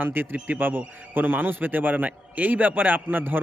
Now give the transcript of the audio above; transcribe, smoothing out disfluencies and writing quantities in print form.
শান্তি তৃপ্তি পাবো, কোনো মানুষ পেতে পারে না। এই ব্যাপারে আপনার ধর্ম।